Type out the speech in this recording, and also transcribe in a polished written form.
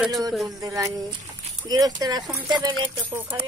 দুলদুলানি গৃহস্থরা শুনতে পেলে চোখ খাবে।